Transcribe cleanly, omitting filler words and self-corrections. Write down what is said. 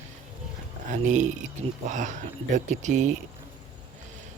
आणि इथून पहा, ढग किती.